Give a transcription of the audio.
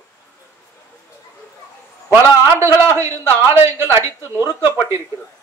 பல ஆண்டுகளாக இருந்த ஆலயங்கள் அடித்து நொறுக்கப்பட்டிருக்கிறது.